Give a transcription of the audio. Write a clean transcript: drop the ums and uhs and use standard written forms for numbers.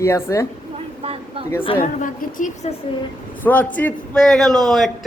কি আছে? ঠিক আছে। আমার ভাগ্যে চিপস আছে। সোয়া চিপস পেয়ে গেল একটা।